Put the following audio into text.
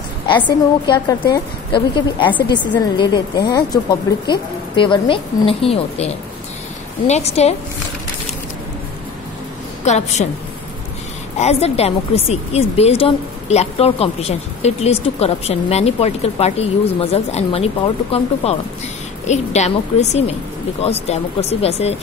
ऐसे में वो क्या करते हैं, कभी कभी ऐसे डिसीजन ले लेते हैं जो पब्लिक के फेवर में नहीं होते हैं। नेक्स्ट है corruption. As the democracy is based on electoral competition, it leads to corruption. Many political party use muscles and money power to come to power. एक डेमोक्रेसी में, because democracy वैसे।